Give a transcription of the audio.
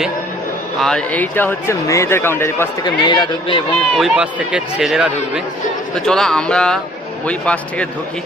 আর এইটা হচ্ছে মেয়েদের কাউন্টার, এই পাশ থেকে মেয়েরা ঢুকবে এবং ওই পাশ থেকে ছেলেরা ঢুকবে। তো চলো আমরা ওই পাশ থেকে ঢুকি।